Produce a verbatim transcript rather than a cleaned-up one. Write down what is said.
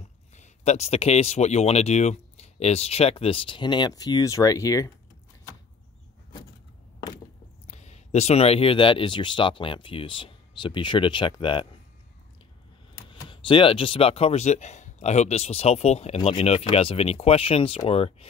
If that's the case, what you'll wanna do is check this ten amp fuse right here. This one right here, that is your stop lamp fuse. So be sure to check that. So yeah, it just about covers it. I hope this was helpful, and let me know if you guys have any questions or